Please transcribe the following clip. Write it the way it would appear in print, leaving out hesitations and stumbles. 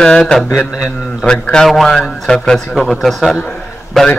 También en Rancagua, en San Francisco de Mostazal, va a dejar.